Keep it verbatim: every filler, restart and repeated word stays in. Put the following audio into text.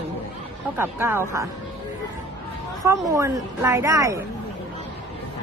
เท่ากับ เก้า ค่ะ ข้อมูลรายได้